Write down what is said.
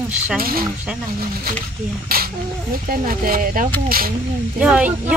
Sai nào sai nào dùng cái kia. Lúc tên là để đâu có cũng. Do.